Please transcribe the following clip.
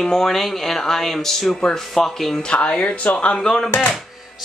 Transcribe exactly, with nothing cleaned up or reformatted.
Morning, and I am super fucking tired, so I'm going to bed.